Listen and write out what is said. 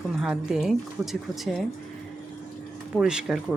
হাত দিয়ে খুঁচে খুঁচে পরিষ্কার করব।